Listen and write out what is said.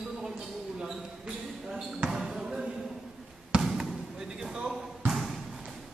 May dikit to.